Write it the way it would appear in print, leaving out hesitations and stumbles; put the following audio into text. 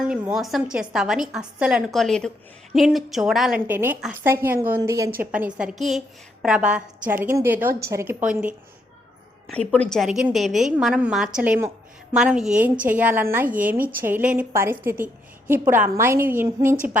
మోసం చేస్తావని అస్సలు అనుకోలేదు. నిన్ను చూడాలంటేనే అసహ్యంగా ఉంది అని చెప్పనేసరికి ప్రభ, జరిగిందేదో జరిగిపోయింది. ఇప్పుడు జరిగిందేవి మనం మార్చలేము. మనం ఏం చేయాలన్నా ఏమీ చేయలేని పరిస్థితి. ఇప్పుడు అమ్మాయిని ఇంటి నుంచి.